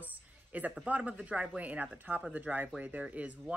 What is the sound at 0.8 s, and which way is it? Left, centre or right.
Speech, centre.